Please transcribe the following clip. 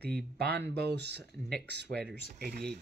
The Bonbos neck sweaters, 88.